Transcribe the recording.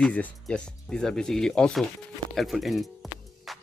Diseases. Yes, these are basically also helpful in.